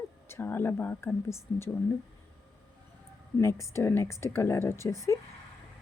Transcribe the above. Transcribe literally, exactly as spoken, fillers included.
చాలా బాగా కనిపిస్తుంది చూడండి. Next next colour వచ్చేసి.